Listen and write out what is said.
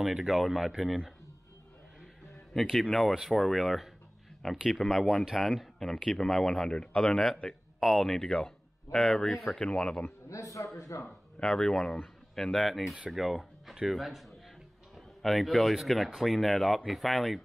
Need to go, in my opinion. I'm gonna keep Noah's four-wheeler. I'm keeping my 110 and I'm keeping my 100. Other than that, they all need to go. Every freaking one of them. And this sucker's gone. Every one of them. And that needs to go too. Eventually. I think Billy's gonna clean that up. He finally